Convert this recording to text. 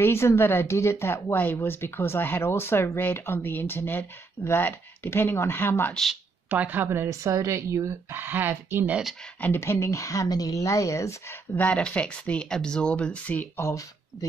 Reason that I did it that way was because I had also read on the internet that depending on how much bicarbonate of soda you have in it and depending how many layers, that affects the absorbency of the